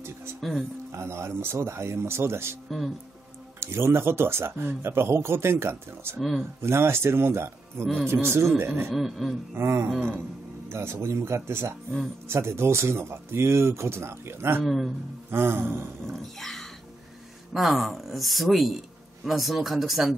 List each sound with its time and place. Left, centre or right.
0.4 s speech: centre
0.9 s speech: right
3.5 s speech: right
7.8 s speech: centre
8.1 s speech: right
8.5 s music: right
8.9 s speech: centre
9.6 s speech: right
14.6 s speech: centre
15.3 s music: right
16.1 s a sound: centre
17.6 s speech: centre